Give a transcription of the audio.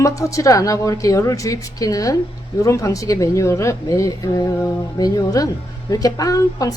점막 터치를 안 하고 이렇게 열을 주입시키는 이런 방식의 매뉴얼은 이렇게 빵빵.